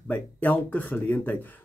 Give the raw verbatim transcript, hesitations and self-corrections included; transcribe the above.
By elke geleentheid.